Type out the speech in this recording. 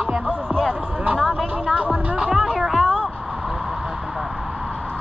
Damn, this is not make me not want to move down here, Al.